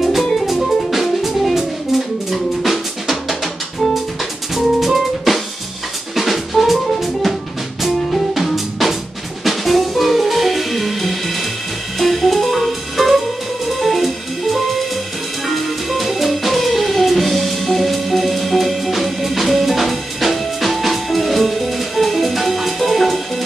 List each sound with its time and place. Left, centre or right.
0.0 s music: centre
2.3 s drum: centre
4.6 s drum kit: centre
7.8 s music: centre